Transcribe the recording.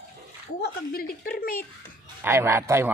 Kuha kag building permit. Ay, matay.